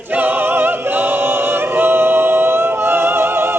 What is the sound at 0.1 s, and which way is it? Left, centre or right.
Choir, right.